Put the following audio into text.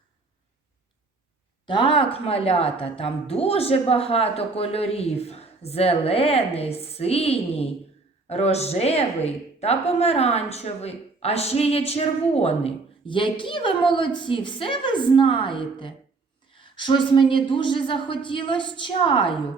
Так, малята, там дуже багато кольорів. Зелений, синій, рожевий та помаранчевий, а ще є червоний. Які ви молодці, все ви знаєте. Щось мені дуже захотілось чаю.